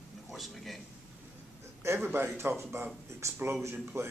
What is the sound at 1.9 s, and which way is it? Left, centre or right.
Speech, right.